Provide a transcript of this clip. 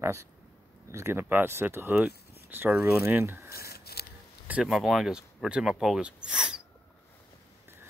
I was getting a bite, set the hook, started reeling in. Tip my line goes, or tip my pole goes.